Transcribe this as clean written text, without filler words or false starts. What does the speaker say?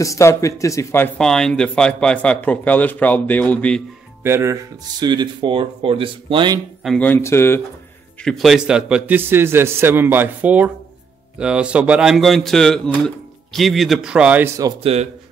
Start with this. If I find the 5x5 propellers, probably they will be better suited for this plane. I'm going to replace that, but this is a 7x4. But I'm going to give you the price of the